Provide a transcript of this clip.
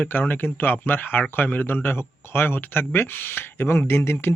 কারণে কিন্তু আপনার হাড় ক্ষয়, মেরুদণ্ড ক্ষয় হতে থাকবে এবং দিন দিন কিন্তু।